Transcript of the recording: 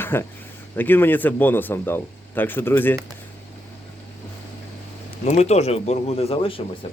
Так він мені це бонусом дав. Так що, друзі, ну ми теж в боргу не залишимося.